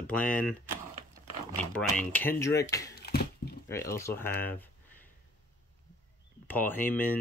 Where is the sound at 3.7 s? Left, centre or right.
Centre.